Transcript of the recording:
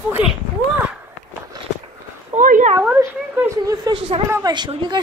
Okay. Wow. Oh yeah, I want to show you guys the new fishes. I don't know if I showed you guys.